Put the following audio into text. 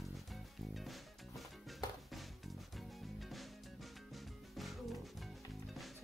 Cool.